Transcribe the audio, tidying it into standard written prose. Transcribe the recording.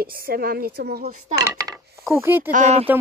Se vám něco mohlo stát. Koukejte tady tam.